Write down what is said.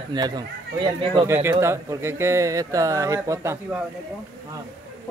Nelson, ¿por qué esta hipota?